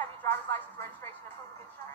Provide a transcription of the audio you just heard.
Have your driver's license, registration, and proof of insurance?